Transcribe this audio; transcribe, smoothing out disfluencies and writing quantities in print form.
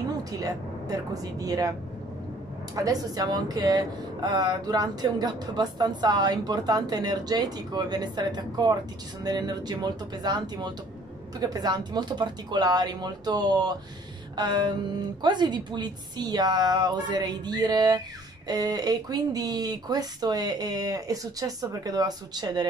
Inutile, per così dire. Adesso siamo anche durante un gap abbastanza importante energetico e ve ne sarete accorti, ci sono delle energie molto pesanti, molto più che pesanti, molto particolari, molto quasi di pulizia, oserei dire, e quindi questo è successo perché doveva succedere.